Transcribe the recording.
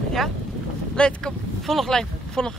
Ja? Let, kom. Volg lijn. Volg.